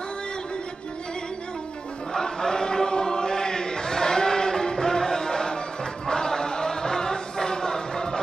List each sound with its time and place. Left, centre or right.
2.1 s chant: centre